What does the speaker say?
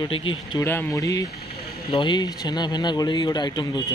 ଯେଉଁଟାକି ଚୁଡ଼ା, ମୁଢ଼ି, ଦହି, ଛେନା ଫେନା ଗୋଳେଇକି ଗୋଟେ ଆଇଟମ୍ ଦେଉଛନ୍ତି।